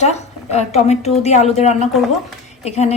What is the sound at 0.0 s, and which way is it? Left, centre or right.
A woman's voice, left.